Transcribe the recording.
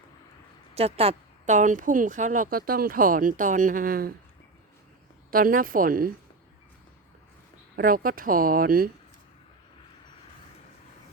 จะตัดตอนพุ่มเขาเราก็ต้องถอนตอนหน้าฝน เราก็ถอน